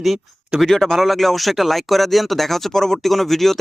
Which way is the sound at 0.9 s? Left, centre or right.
Centre.